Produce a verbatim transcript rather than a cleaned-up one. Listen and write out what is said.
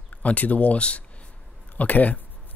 onto the walls. Okay.